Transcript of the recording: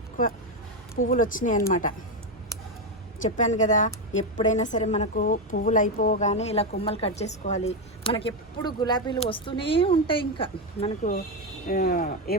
ఎక్కువ పువ్వులు వచ్చినాయి అన్నమాట. చెప్పాను కదా, ఎప్పుడైనా సరే మనకు పువ్వులు అయిపోగానే ఇలా కొమ్మలు కట్ చేసుకోవాలి. మనకి ఎప్పుడు గులాబీలు వస్తూనే ఉంటాయి. ఇంకా మనకు.